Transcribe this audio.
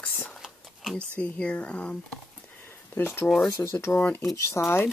You see here, there's drawers. There's a drawer on each side.